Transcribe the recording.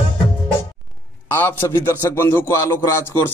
आप सभी दर्शक बंधु को आलोक राज को।